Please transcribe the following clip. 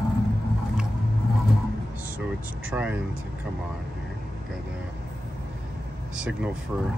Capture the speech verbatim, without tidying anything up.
So it's trying to come on here. Got a signal for